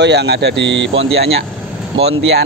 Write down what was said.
Yang ada di Pontianak.